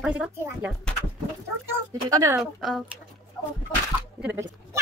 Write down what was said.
Yeah. Did you? Oh no. Oh.